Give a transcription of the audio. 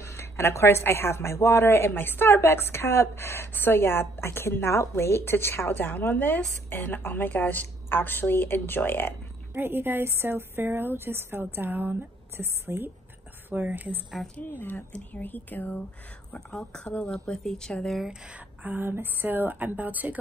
And of course, I have my water and my Starbucks cup. So yeah, I cannot wait to chow down on this and oh my gosh, actually enjoy it. All right, you guys, so Pharaoh just fell down to sleep for his afternoon nap, and here he go. We're all cuddled up with each other. So I'm about to go.